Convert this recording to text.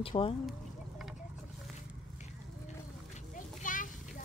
Chúa.